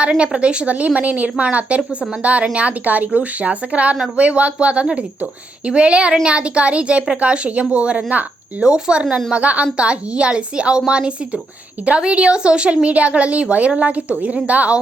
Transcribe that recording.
ಅರಣ್ಯ ಪ್ರದೇಶದಲ್ಲಿ ಮನೆ ನಿರ್ಮಾಣ ತೆರವು ಸಂಬಂಧ ಅರಣ್ಯಾಧಿಕಾರಿಗಳು ಶಾಸಕರ ನಡುವೆ ವಾಗ್ವಾದ ನಡೆದಿತ್ತು. ಈ ವೇಳೆ ಅರಣ್ಯಾಧಿಕಾರಿ ಜಯಪ್ರಕಾಶ್ ಎಂಬುವವರನ್ನ ಲೋಫರ್ ನನ್ ಮಗ ಅಂತ ಹೀಯಾಳಿಸಿ ಅವಮಾನಿಸಿದ್ರು. ಇದರ ವಿಡಿಯೋ ಸೋಷಿಯಲ್ ಮೀಡಿಯಾಗಳಲ್ಲಿ ವೈರಲ್ ಆಗಿತ್ತು. ಇದರಿಂದ.